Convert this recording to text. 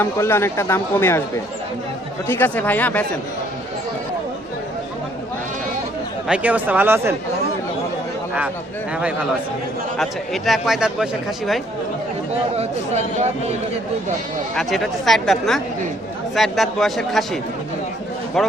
দাম করলে অনেকটা দাম কমে আসবে। তো ঠিক আছে ভাই, হ্যাঁ বেচেন। আচ্ছা ভাই, কি অবস্থা, ভালো আছেন? হ্যাঁ ভাই ভালো আছি। আচ্ছা, এটা কয় দাঁত বয়সের খাসি ভাই? আচ্ছা, এটা হচ্ছে 4 দাঁত না? 4 দাঁত বয়সের খাসি। বড়।